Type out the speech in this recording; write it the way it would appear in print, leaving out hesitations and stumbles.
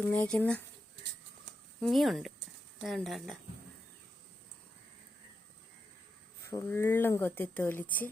തിന്നേക്കുന്ന ഇനിയുണ്ട്. വേണ്ട വേണ്ട, ഫുള്ളും കൊത്തി തൊലിച്ച്.